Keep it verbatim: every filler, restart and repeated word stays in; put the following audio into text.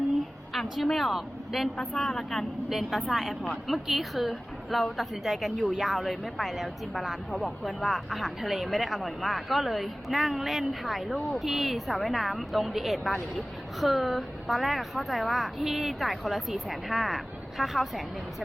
อ่านชื่อไม่ออกเดนปาซ่าละกันเดนปาซ่า Airport เมื่อกี้คือเราตัดสินใจกันอยู่ยาวเลยไม่ไปแล้วจิมบารันเพราะบอกเพื่อนว่าอาหารทะเลไม่ได้อร่อยมาก ก็เลยนั่งเล่นถ่ายรูปที่สระว่ายน้ำตรงดีเอทบาหลี คือตอนแรกอะเข้าใจว่าที่จ่ายคนละสี่แสนห้าค่าเข้าแสนหนึ่งใช่